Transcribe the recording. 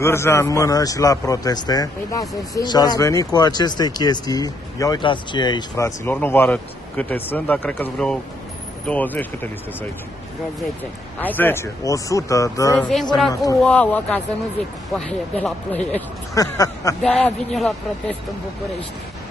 Gârja în mână și la proteste. Păi da, sunt singura. Și ați venit cu aceste chestii. Ia uitați ce e aici, fraților. Nu vă arăt câte sunt, dar cred că sunt vreo 20. Câte liste sunt aici? Vreo 10. Hai 10, 100 de Sunt singura cu ouă, ca să nu zic coaie de la Ploiești. De-aia vin eu la protest în București.